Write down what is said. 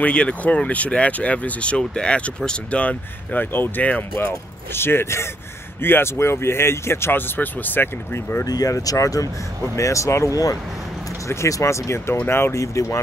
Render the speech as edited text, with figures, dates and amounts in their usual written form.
When you get in the courtroom, they show the actual evidence, they show what the actual person done. They're like, oh, damn, well, shit. You guys are way over your head. You can't charge this person with second-degree murder. You got to charge them with manslaughter 1. So the case winds up getting thrown out. Even they wind